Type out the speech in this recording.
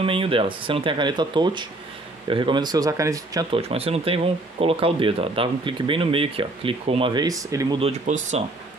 No meio dela. Se você não tem a caneta touch, eu recomendo você usar a canetinha touch, mas se não tem, vamos colocar o dedo, ó. Dá um clique bem no meio aqui, ó. Clicou uma vez, ele mudou de posição.